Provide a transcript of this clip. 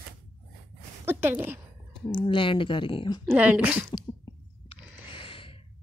उतर गए। लैंड कर गए। लैंड।